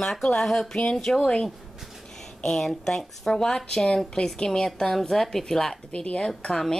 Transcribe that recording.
Michael, I hope you enjoy. And thanks for watching. Please give me a thumbs up if you like the video, comment.